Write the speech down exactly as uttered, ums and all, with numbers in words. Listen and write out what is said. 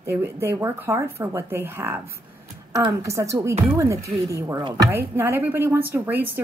They, they work hard for what they have, um, 'cause that's what we do in the three D world, right? Not everybody wants to raise their